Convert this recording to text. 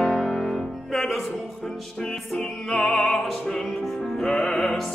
Männer suchen stets zu naschen, es